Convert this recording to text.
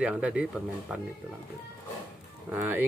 Yang ada di Permenpan itu lampir. Nah,